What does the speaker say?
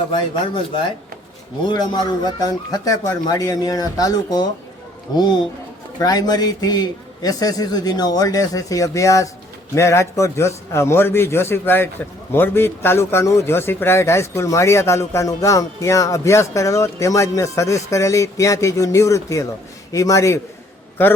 ભાઈ ભારમલભાઈ, મૂળ અમારું વતન ફતેપર, માળિયા મિયાણા તાલુકો. હું પ્રાઇમરીથી એસએસસી સુધીનો ઓલ્ડ એસએસસી અભ્યાસ મેં રાજકોટ મોરબી જોશી પ્રાઇવેટ, મોરબી તાલુકાનું જોશી private high school, માળિયા તાલુકાનું ગામ, ત્યાં અભ્યાસ કરેલો. તેમજ મેં સર્વિસ કરેલી, ત્યાંથી જ હું નિવૃત્ત થયેલો. એ મારી.